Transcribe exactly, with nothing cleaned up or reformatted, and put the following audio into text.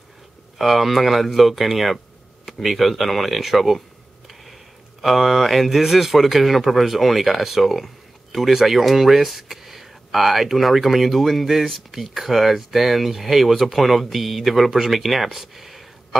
Uh, I'm not gonna look any app because I don't wanna get in trouble. Uh, and this is for educational purposes only, guys, so do this at your own risk. I do not recommend you doing this because then, hey, what's the point of the developers making apps?